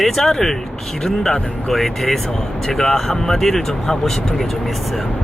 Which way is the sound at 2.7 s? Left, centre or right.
Centre.